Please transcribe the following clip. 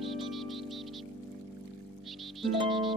(no speech)